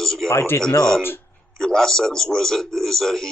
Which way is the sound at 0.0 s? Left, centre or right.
Centre.